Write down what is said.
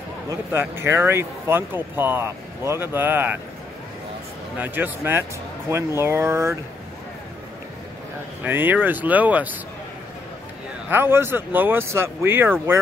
Look at that Carrie Funko Pop. Look at that. And I just met Quinn Lord. And here is Lewis. How is it, Lewis, that we are